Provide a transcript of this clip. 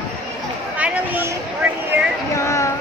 Finally, we're here. Yeah.